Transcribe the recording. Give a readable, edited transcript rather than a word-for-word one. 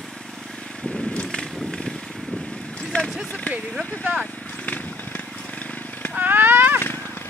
She's anticipating. Look at that. Ah!